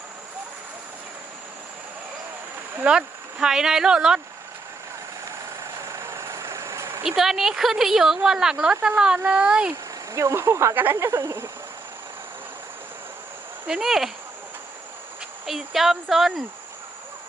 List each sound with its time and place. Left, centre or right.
2.8 s speech: centre
3.4 s speech: centre
5.8 s vehicle: right
7.2 s speech: centre
9.1 s speech: right
9.5 s speech: centre
10.1 s speech: right
10.8 s speech: right
13.7 s speech: centre
15.4 s speech: centre